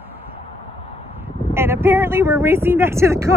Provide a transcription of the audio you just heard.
And apparently we're racing back to the car.